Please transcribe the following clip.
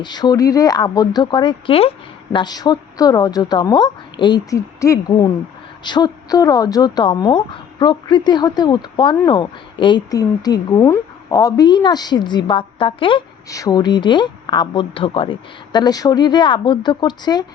শরীরে আবদ্ধ করে কে? না সত্য রজতম এই তিনটি গুণ। সত্য রজতম প্রকৃতি হতে উৎপন্ন এই তিনটি গুণ অবিনাশী জীবাত্মাকে শরীরে আবদ্ধ করে। তাহলে শরীরে আবদ্ধ করছে।